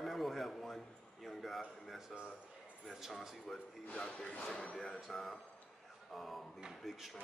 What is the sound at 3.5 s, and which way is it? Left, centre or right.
Speech, centre.